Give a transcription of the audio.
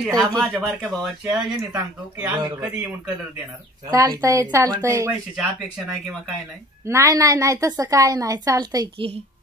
हा माझ्या बारक्या भावाच्या याने सांगतो की आम्ही कधी येऊन कलर देणार. चालतंय चालतंय. कोणत्याही पैशाची अपेक्षा नाही किंवा काय नाही. नाही नाही नाही, तसं काय नाही, चालतंय की.